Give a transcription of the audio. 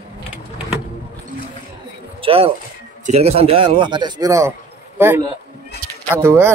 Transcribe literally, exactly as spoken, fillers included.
Jal, jejer ke sandal, wah kacek sepiro? Eh, kadoan.